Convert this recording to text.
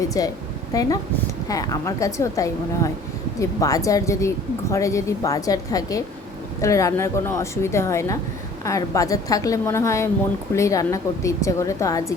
যায়, তাই না? হ্যাঁ, আমার কাছেও তাই মনে হয় যে বাজার যদি ঘরে যদি বাজার থাকে তাহলে রান্নার কোনো অসুবিধা হয় না। আর বাজার থাকলে মনে হয় মন খুলেই রান্না করতে ইচ্ছা করে। তো আজ।